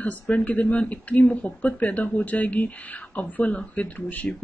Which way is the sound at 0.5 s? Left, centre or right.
Left.